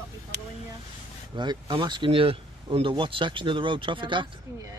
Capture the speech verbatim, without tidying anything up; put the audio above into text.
Not be following you. Right, I'm asking you under what section of the Road Traffic Act? I'm asking you.